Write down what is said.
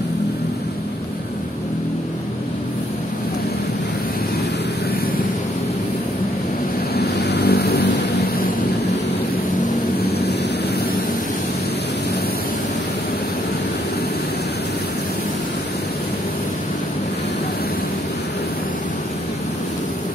(no speech)